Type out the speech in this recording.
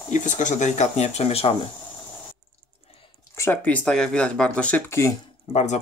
I wszystko jeszcze delikatnie przemieszamy. Przepis, tak jak widać, bardzo szybki, bardzo